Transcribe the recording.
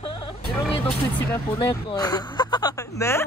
유롱이도 그 집에 보낼 거예요. 네?